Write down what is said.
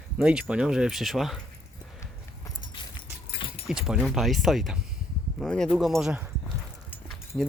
No idź po nią, żeby przyszła. Idź po nią, pa, i stoi tam. No niedługo może.